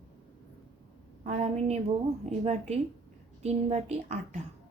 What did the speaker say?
আর আমি নেব এই বাটি 3 বাটি আটা।